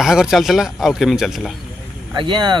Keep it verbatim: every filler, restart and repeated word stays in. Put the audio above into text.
ବାହାଘର ଚାଲିଥିଲା ଆଉ କେମିତି ଚାଲିଥିଲା? ଆଜ୍ଞା।